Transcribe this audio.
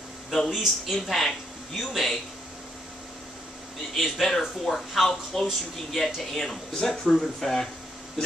The least impact you make is better for how close you can get to animals. Is that proven fact?